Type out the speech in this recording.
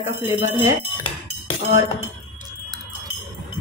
का फ्लेवर है। और।